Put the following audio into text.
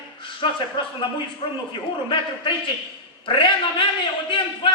Що це просто на мою скромну фігуру метрів 30 пре на мене один, два.